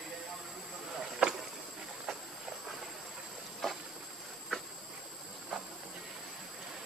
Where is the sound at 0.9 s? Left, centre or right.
Centre.